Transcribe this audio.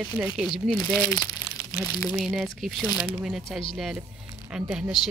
أنا كيعجبني الباج وهاد اللوينات كيمشيو مع اللوينات تاع الجلالب. عندها هنا شي.